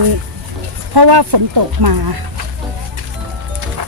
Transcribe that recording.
เพราะว่าฝนตกมา